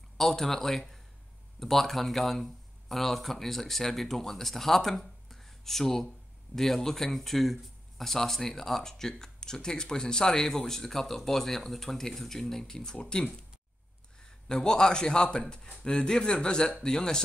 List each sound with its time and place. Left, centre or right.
0.2 s a man's voice: centre
14.5 s speech: centre